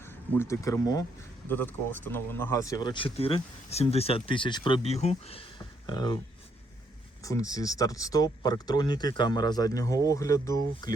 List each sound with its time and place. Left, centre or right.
0.3 s speech: centre
7.3 s speech: centre